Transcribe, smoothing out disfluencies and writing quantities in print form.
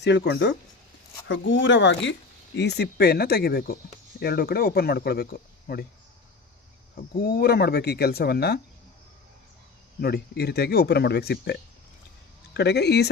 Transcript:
ಸೀಳ್ಕೊಂಡು ಹಗೂರವಾಗಿ ಈ ಸಿಪ್ಪೆಯನ್ನು ತೆಗಿಬೇಕು. ಎರಡು ಕಡೆ ಓಪನ್ ಮಾಡ್ಕೊಳ್ಬೇಕು. ನೋಡಿ, ಹಗೂರ ಮಾಡಬೇಕು ಈ ಕೆಲಸವನ್ನು. ನೋಡಿ, ಈ ರೀತಿಯಾಗಿ ಓಪನ್ ಮಾಡಬೇಕು ಸಿಪ್ಪೆ. ಕಡೆಗೆ ಈ.